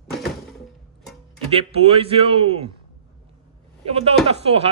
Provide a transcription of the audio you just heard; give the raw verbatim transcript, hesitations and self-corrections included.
E depois eu... Eu vou dar outra forrada.